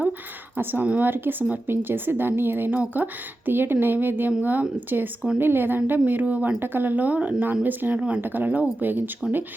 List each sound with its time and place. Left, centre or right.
0.5 s speech: right
7.9 s speech: centre
8.2 s speech: right